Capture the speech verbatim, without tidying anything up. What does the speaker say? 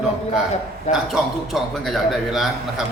น้องก็ทางช่องทุกช่องเพิ่นก็อยากได้เวลานะครับ